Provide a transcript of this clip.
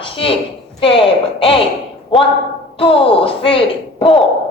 6, 7, 8, 1, 2, 3, 4.